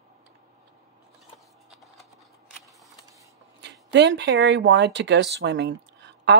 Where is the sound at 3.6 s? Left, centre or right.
Right.